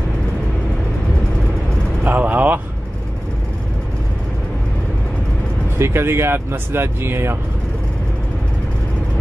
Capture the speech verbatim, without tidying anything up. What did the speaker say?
Olha lá, ó. Fica ligado na cidadinha aí, ó.